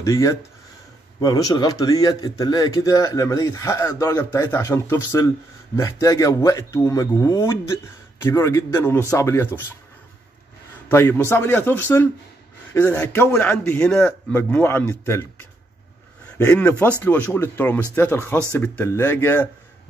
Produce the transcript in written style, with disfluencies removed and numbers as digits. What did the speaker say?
ديت، ما غلطوش الغلطة ديت. التلاجة كده لما تيجي تحقق الدرجة بتاعتها عشان تفصل محتاجه وقت ومجهود كبير جدا، ومن الصعب ليها تفصل. طيب من الصعب ليها تفصل، إذا هتكون عندي هنا مجموعة من التلج، لأن فصل وشغل الترموستات الخاص بالتلاجة.